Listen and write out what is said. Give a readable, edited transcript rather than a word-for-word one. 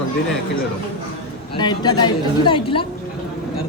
ഡയറ്റില്ല.